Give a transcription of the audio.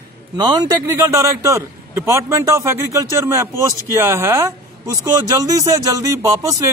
Non technical director department of agriculture में post किया है, उसको जल्दी से जल्दी वापस ले।